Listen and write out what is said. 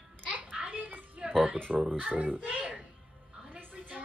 I didn't just hear about it. Paw Patrol is I was there. Honestly,